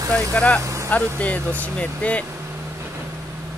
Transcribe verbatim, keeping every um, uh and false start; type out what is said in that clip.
態からある程度締めて。